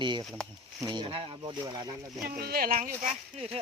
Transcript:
ดีครับมีอยู่ ให้อาบอกเดียวเวลานั้นแล้ว ยังเหลือล้างอยู่ปะหรือเธอ